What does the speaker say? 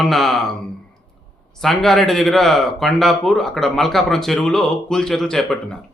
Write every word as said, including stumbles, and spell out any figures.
మొన్న సంగారెడ్డి దగ్గర కొండాపూర్, అక్కడ మల్కాపురం చెరువులో కూల్చేతలు చేపట్టున్నారు.